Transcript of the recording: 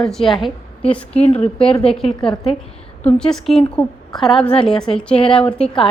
जी आहे ती skin repair देखील करते. तुमची स्किन खूप खराब झाली असेल, चेहऱ्यावरती काळे.